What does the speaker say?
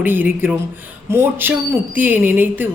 இருக்கிறோம். மோட்சம் முக்தியை நினைத்து.